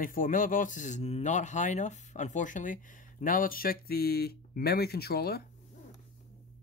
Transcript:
4 millivolts. This is not high enough, unfortunately. Now let's check the memory controller.